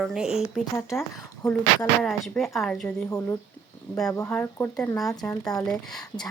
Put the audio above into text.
এই পিঠাটা হলুদ কালার আসবে। আর যদি হলুদ ব্যবহার করতে না চান তাহলে।